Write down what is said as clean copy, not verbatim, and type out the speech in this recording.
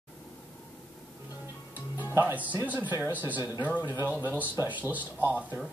All right, Susan Farris is a neurodevelopmental specialist, author,